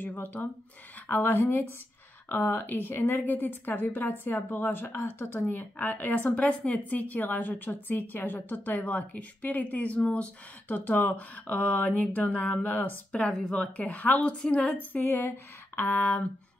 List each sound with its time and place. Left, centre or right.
0.0 s a woman's voice: left; by 13.7 s centre
13.7 s a woman's voice: left
16.0 s speech: left